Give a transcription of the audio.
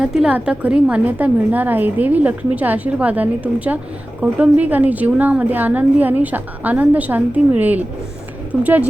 मेहनतीला आता खरी मान्यता मिळणार आहे. देवी लक्ष्मीच्या आशीर्वादाने तुमच्या कौटुंबिक आणि जीवनामध्ये आनंदी आणि आनंद शांती मिळेल. तुमच्या.